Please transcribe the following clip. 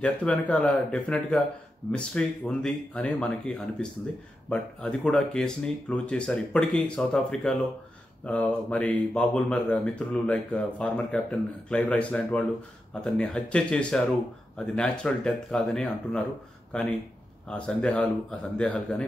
Death వెనకాల డెఫినెట్గా mystery ఉంది అని మనకి అనిపిస్తుంది. బట్ అది కూడా కేసుని క్లోజ్ చేశారు. ఇప్పటికీ సౌత్ ఆఫ్రికాలో మరి బాబ్ వూల్మర్ మిత్రులు like former captain Clive Rice లాంటి వాళ్ళు అతన్ని హత్య చేశారు, అది న్యాచురల్ డెత్ కాదని అంటున్నారు. కానీ ఆ సందేహాలుగానే.